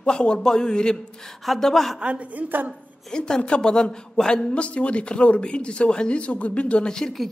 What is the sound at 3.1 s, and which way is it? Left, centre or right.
Speech, left.